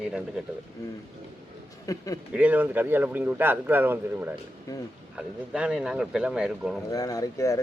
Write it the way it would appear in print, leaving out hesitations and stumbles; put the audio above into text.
ரெண்டு கெட்டது. இடையில வந்து கதியால் பிடிங்கி விட்டா அதுக்குள்ளால வந்து திரும்பிடாது. அதுக்கு தானே நாங்கள் பிழமை இருக்கணும். அதான் அறிக்கை.